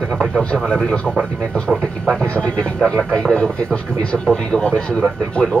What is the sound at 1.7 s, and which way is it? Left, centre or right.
Speech, centre.